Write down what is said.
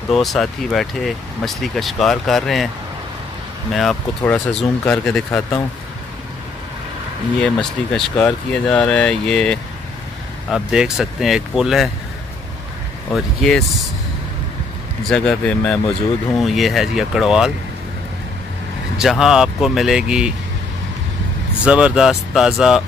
दो साथी बैठे मछली का शिकार कर रहे हैं। मैं आपको थोड़ा सा जूम करके दिखाता हूँ। ये मछली का शिकार किया जा रहा है। ये आप देख सकते हैं एक पुल है और ये इस जगह पे मैं मौजूद हूँ। ये है जी अकड़वाल, जहाँ आपको मिलेगी ज़बरदस्त ताज़ा।